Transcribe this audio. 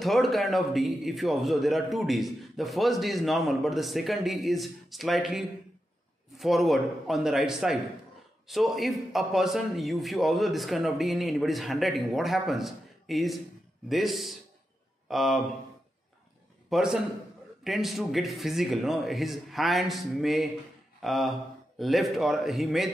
Third kind of D, if you observe, there are two D's. The first D is normal, but the second D is slightly forward on the right side. So if a person, if you observe this kind of D in anybody's handwriting, what happens is this person tends to get physical, you know, his hands may lift, or he may